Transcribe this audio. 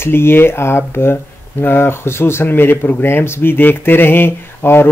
इसलिए आप ख़ुसूसन मेरे प्रोग्राम्स भी देखते रहें और।